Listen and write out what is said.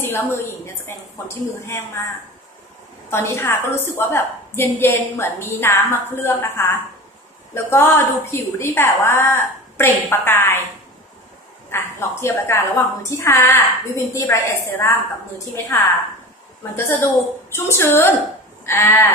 ริงๆแล้วมือหญิงเนี่ยจะเป็นคนที่มือแห้งมาก ตอนนี้ทาก็รู้สึกว่าแบบเย็นๆ เหมือนมีน้ำมาเคลือบนะคะ แล้วก็ดูผิวได้แบบว่าเปล่งประกาย อ่ะ ลองเทียบละกันระหว่างมือที่ทา Vivinti Bright Age Serum กับมือที่ไม่ทา มันก็จะดูชุ่มชื้น